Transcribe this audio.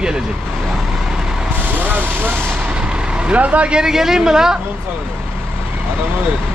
Gelecek. Biraz daha geri geleyim mi la? Adama verecek.